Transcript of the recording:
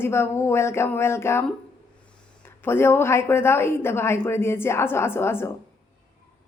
Babu, welcome welcome. ফৌজিবাবু high করে দাও, এই দেখো হাই করে দিয়েছে। আসো আসো আসো।